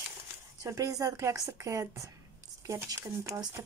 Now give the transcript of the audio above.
Сюрпризы от Клякса Кэт с перчиками просто.